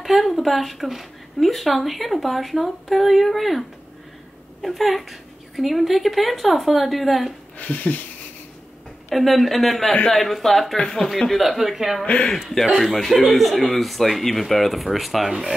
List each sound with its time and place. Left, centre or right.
0.0 s speech: centre
7.5 s speech: left
9.1 s speech: centre